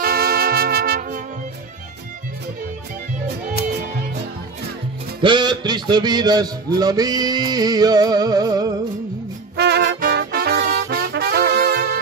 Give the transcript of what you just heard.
Qué triste vida es la mía.